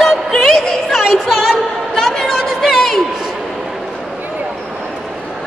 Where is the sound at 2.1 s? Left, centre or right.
Centre.